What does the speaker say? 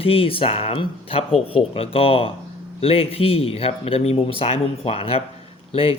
ที่3/66แล้วก็เลขที่ครับมันจะมีมุมซ้ายมุมขวานะครับเลข